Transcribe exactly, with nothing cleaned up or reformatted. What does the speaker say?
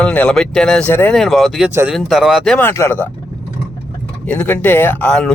నిలబెట్టైనా సరే నేను భగవద్గీత చదివిన తర్వాతే మాట్లాడతా. ఎందుకంటే ఆ.